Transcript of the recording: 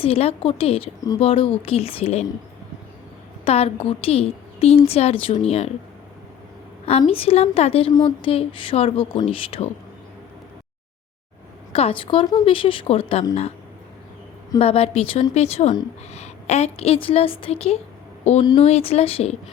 জেলা কোর্টের বড় উকিল ছিলেন। তার গুটি 3-4 জুনিয়র। আমি ছিলাম তাদের মধ্যে সর্বকনিষ্ঠ। কাজকর্ম বিশেষ করতাম না। বাবার পিছন পেছন এক এজলাস থেকে অন্য এজলাসে।